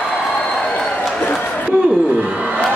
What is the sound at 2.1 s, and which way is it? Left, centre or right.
Crowd, right.